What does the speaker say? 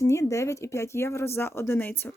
Ціні 9,5 євро за одиницю.